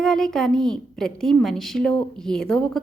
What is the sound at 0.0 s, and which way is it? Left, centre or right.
A woman's voice, centre.